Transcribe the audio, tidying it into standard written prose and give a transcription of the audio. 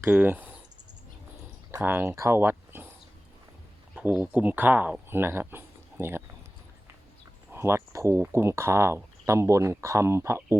คือ ทางเข้าวัด ภูกุ้มข้าวนะครับนี่ครับ วัดภูกุ้มข้าวตำบลคำพะอู